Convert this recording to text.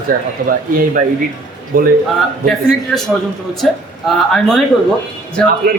অথবা এআই বা এডিট বলে? ডেফিনেটলি এটা ষড়যন্ত্র হচ্ছে। আমি মনে করব যে আপনার।